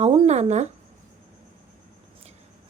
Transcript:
అవును నాన్న.